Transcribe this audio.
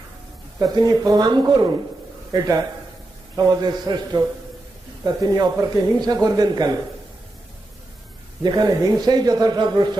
তা তিনি প্রমাণ করুন এটা সমাজের শ্রেষ্ঠ। তা তিনি অপরকে হিংসা করবেন কেন? যেখানে হিংসাই যথাসর্বস্ব।